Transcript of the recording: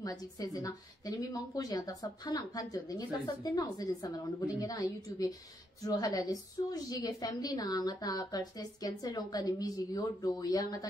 མ་འཇིགས་སེ་ཟེར་ན་ཏེ་ནེ་མི་མང་པོ་ཞིག་ཡང་དག་ས་ཕན་ནང་ཕན་ཏེ་ཡོད། ཏེ་ངས་དག་ས་ཏེ་ནང་ཟེར་ཨིན་བསམ་རང་ནོར་བུ་ལེ་ཉེ་རང་ཡུ་ཊུབ་བི་ཐྲུ་ཧ་ལ་ལེ་སུ་ཞིག་གི་ཕེ་མི་ལི་ནང་ང་ཏང་གལ་ཏེ་ཀེན་སར་ཡོང་ཁན་ནི་མི་ཞིག་ཡོད་འགྲོ་ཡ་ང་ཏང་